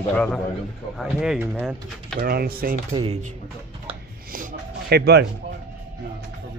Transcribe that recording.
Brother. I hear you, man. We're on the same page. Hey, buddy.